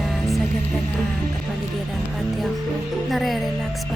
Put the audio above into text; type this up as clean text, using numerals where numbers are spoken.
Sa ganda ng kapaligiran, pati ako nare-relax.